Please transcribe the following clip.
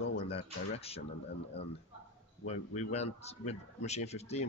Go in that direction, and when we went with Machine 15.